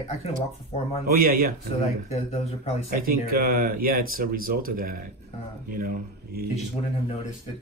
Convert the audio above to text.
I couldn't walk for 4 months. Oh yeah. So like those are probably secondary. I think yeah, it's a result of that. You know, They just wouldn't have noticed it.